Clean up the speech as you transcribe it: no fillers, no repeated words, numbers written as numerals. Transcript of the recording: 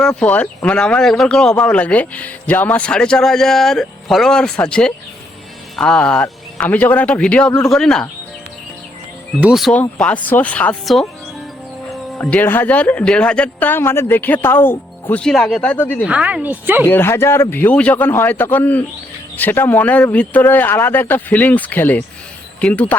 পর মানে আমার একবার করে অভাব লাগে যে আমার 4500 ফলোয়ার্স আছে, আর আমি যখন একটা ভিডিও আপলোড করি না, 200, 500, 700, 1500, 1500টা মানে দেখে তাও খুশি লাগে, তাই তো দিদি? হ্যাঁ, নিশ্চয়ই। 1500 ভিউ যখন হয় তখন সেটা মনের ভিতরে আলাদা একটা ফিলিংস খেলে, কিন্তু।